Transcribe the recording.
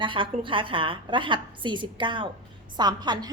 นะคะคุณลูกค้าขารหัส 49 3,500